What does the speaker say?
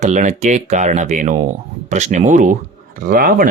ತಲ್ಲಣಕ್ಕೆ ಕಾರಣವೇನು? ಪ್ರಶ್ನೆ 3, ರಾವಣ.